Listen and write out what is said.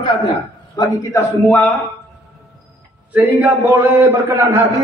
Bagi kita semua, sehingga boleh berkenan hadir.